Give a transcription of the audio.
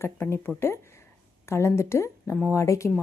Cut பண்ணி போட்டு கலந்துட்டு நம்ம வடைக்கு.